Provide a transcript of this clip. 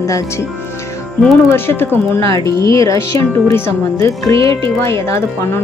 வந்தாச்சு. 3 வருஷத்துக்கு முன்னாடி ரஷ்யன் டூரிசம் வந்து க்ரியேட்டிவாக ஏதாவது பண்ணணும்.